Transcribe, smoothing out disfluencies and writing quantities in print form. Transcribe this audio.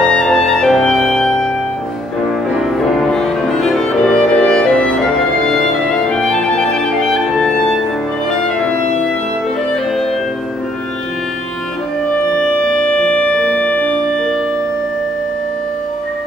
(no speech)